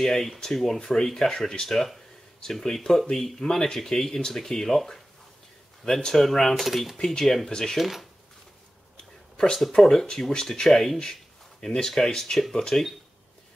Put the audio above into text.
CA213 cash register, simply put the manager key into the key lock, then turn round to the PGM position, press the product you wish to change, in this case chip butty.